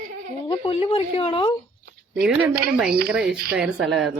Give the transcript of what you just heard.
നിങ്ങൾ പുല്ല് പറിക്കുവാണോ? നീനുവിന് എന്തായാലും ഭയങ്കര ഇഷ്ടമായ ഒരു സ്ഥലമായിരുന്നു.